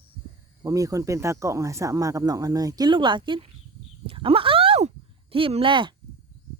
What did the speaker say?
บ่มีคนเป็นตากล้องอะสะมากับน้องอันเนยกินลูกหลากิน เอามาเอาทิ่มแล.